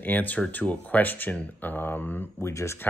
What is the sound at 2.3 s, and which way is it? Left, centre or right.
Speech, left.